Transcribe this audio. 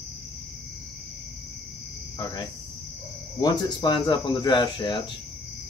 Okay. Once it splines up on the drive shaft,